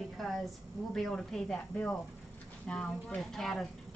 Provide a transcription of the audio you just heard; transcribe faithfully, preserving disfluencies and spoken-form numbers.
Because we'll be able to pay that bill now with Cata.